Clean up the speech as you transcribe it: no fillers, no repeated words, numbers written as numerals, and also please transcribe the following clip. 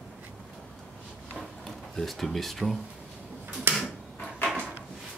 There's still be strong.